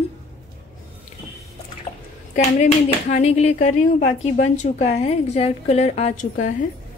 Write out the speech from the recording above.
कैमरे में दिखाने के लिए कर रही हूँ, बाकी बन चुका है, एग्जैक्ट कलर आ चुका है।